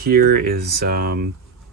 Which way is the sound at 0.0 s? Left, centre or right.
Right.